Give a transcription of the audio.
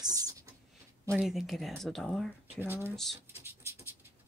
What do you think it is? $1? $2?